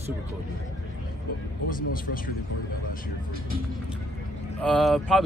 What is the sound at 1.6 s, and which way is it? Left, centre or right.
Speech, left.